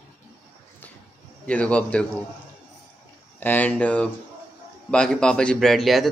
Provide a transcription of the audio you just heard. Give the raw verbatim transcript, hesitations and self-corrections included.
ये देखो, अब देखो। एंड uh, बाकी पापा जी ब्रेड ले आए थे।